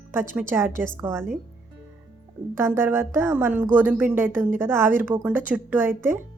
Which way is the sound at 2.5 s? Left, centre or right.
Centre.